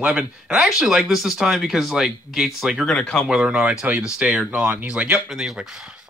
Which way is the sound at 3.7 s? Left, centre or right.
Right.